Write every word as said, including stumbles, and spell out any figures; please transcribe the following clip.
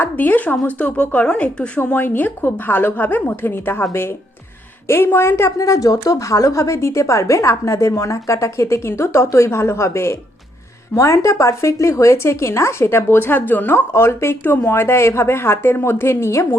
হাত দিয়ে সমস্ত উপকরণ একটু সময় নিয়ে খুব ভালোভাবে মথে নিতে হবে। এই ময়ানটা আপনারা যত ভালোভাবে দিতে পারবেন, আপনাদের মনাক্কাটা খেতে কিন্তু ততই ভালো হবে। ময়ানটা পারফেক্টলি হয়েছে কিনা সেটা বোঝার জন্য অল্প একটু ময়দা এভাবে হাতের মধ্যে নিয়ে।